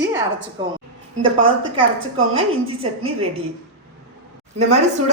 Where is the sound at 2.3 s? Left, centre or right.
Centre.